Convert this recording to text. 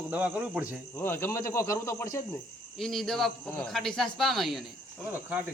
દવા કરવી પડશે. હવે ગમે તે કોઈ કરવું તો પડશે જ ને. એની દવા ખાટી સાસ પામાં એને. હવે તો ખાટી.